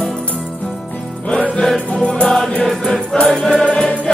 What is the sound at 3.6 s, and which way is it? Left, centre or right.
Music, left.